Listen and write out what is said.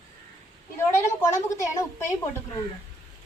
இதோட நம்ம குழம்புக்கு தேவையான உப்பையும் போட்டுக்கிறோங்க.